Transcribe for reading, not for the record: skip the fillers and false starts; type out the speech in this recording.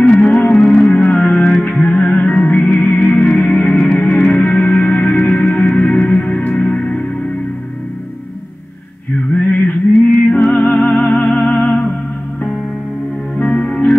More than I can be. You raise me up.